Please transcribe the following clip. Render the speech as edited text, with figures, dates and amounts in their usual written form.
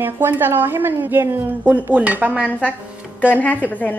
ควรจะรอให้มันเย็นอุ่นๆประมาณสักเกิน 50%